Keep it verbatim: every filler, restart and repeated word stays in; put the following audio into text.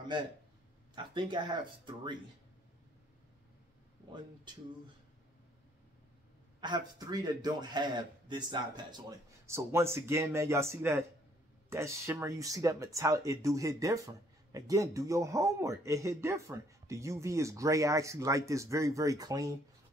I'm at, I think I have three. One, two. I have three that don't have this side patch on it. So once again, man, y'all see that, that shimmer? You see that metallic? It do hit different. Again, do your homework. It hit different. The U V is gray. I actually like this. Very, very clean.